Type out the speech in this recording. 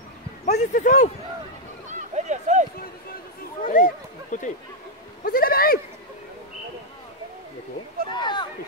Vas-y, c'est tout. Allez, côté. Vas-y, les mecs. D'accord.